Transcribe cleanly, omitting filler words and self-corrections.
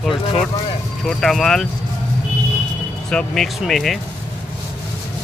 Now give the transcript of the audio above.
और छोटा माल सब मिक्स में है।